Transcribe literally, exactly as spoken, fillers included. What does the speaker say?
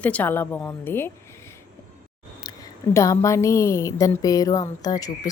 అయితే చాలా బాగుంది. డాబాని దాని పేరు అంతా చూపిస్తుంది.